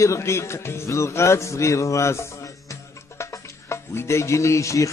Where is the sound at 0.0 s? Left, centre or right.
Left.